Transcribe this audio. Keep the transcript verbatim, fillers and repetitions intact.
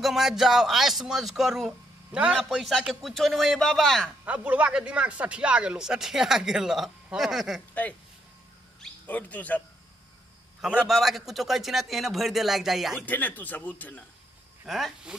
गमा जाओ, आइस मज करू, बिना पैसा के कुछो नहीं होई बाबा। आ बुढ़वा के दिमाग सठिया गेलो। सठिया गेलो। हां। ए उठ तू सब। हमरा बाबा के कुछो कहै छी ना त एहने भरि दे लाग जाइए। उठ ना तू सब, उठ ना। हैं?